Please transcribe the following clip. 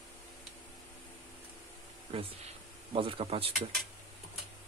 Evet. Buzzer kapağı çıktı.